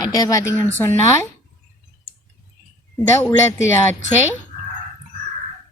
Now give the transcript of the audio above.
அடுத்தது பார்த்தீங்கன்னு சொன்னால் இந்த உலர் திராட்சை.